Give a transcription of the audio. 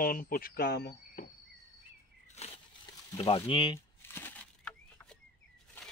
Počkám 2 dny.